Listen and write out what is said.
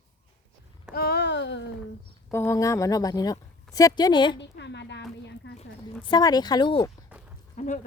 เออ ปองามอ่ะเนาะบัดนี้เนาะเสร็จเยอะนี่ สวัสดีค่ะมาดามหรือยังค่ะสวัสดี สวัสดีค่ะลูก อันนี้